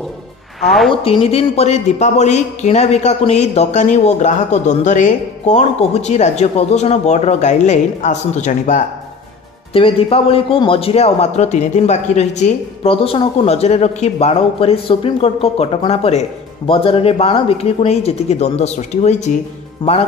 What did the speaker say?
ଆଉ 3 ଦିନ ପରେ ଦୀପାବଳି, କିଣାବିକାକୁ ନେଇ ଦୋକାନୀ ଓ ଗ୍ରାହକ ଦ୍ୱନ୍ଦ୍ୱରେ। କ'ଣ କହୁଛି ରାଜ୍ୟ ପ୍ରଦୂଷଣ ବୋର୍ଡର ଗାଇଡଲାଇନ୍, ଆସନ୍ତୁ ଜାଣିବା। ତେବେ ଦୀପାବଳିକୁ ମଝିରେ ଆଉ ମାତ୍ର 3 ଦିନ ବାକି ରହିଛି। ପ୍ରଦୂଷଣକୁ ନଜରରେ ରଖି ବାଣ ଉପରେ ସୁପ୍ରିମକୋର୍ଟଙ୍କ କଟକଣା ପରେ ବଜାରରେ ବାଣ ବିକ୍ରିକୁ ନେଇ ଯେତିକି ଦ୍ୱନ୍ଦ୍ୱ ସୃଷ୍ଟି ହୋଇଛି, ବାଣ।